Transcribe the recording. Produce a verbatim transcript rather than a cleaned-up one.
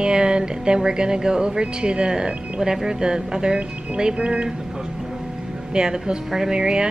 And then we're gonna go over to the, whatever, the other labor. The postpartum. Yeah, the postpartum area.